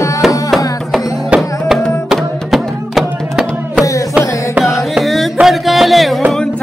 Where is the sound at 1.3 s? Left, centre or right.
Right.